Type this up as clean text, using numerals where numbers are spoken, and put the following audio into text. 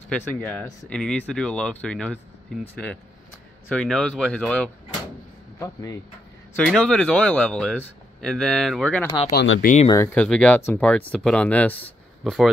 Pissing gas, and he needs to do a loaf so he knows what his oil. Fuck me. So he knows what his oil level is, and then we're gonna hop on the Beamer because we got some parts to put on this before.